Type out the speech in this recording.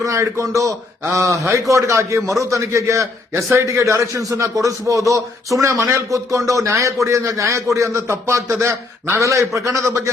ಹಿಡ್ಕೊಂಡು ಹೈಕೋರ್ಟ್ಗೆ ಹಾಕಿ ಮರು ತನಿಖೆಗೆ ಎಸ್ಐಟಿಗೆ ಡೈರೆಕ್ಷನ್ಸ್ ಅನ್ನ ಕೊಡಿಸಬಹುದು. ಸುಮ್ಮನೆ ಮನೆಯಲ್ಲಿ ಕೂತ್ಕೊಂಡು ನ್ಯಾಯ ಕೊಡಿ ಅಂದ್ರೆ ನ್ಯಾಯ ಕೊಡಿ ಅಂದ್ರೆ ತಪ್ಪಾಗ್ತದೆ. ನಾವೆಲ್ಲ ಈ ಪ್ರಕರಣದ ಬಗ್ಗೆ.